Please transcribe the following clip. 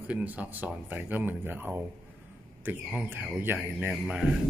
ขึ้นซอกซอนไปก็เหมือนกับเอา ตึกห้องแถวใหญ่เนี่ยมา